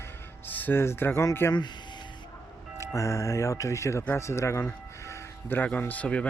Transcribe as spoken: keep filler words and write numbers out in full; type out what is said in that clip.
Z, z Dragonkiem. E, ja oczywiście do pracy, Dragon, Dragon sobie